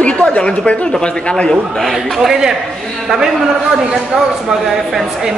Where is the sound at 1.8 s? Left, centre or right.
Centre.